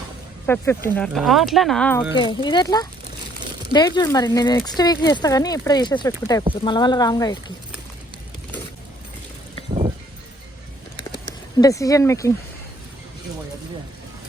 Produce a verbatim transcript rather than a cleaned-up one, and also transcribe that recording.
Feb fifteen వరకు. ఆ, అట్లానా? ఓకే. ఇది ఎట్లా డేట్ చూడు మరి. నేను నెక్స్ట్ వీక్ చేస్తా కానీ ఇప్పుడే చేసేసి పెట్టుకుంటే అయిపోతుంది. మళ్ళీ మళ్ళీ రామ్గా ఇటుకి. Decision making.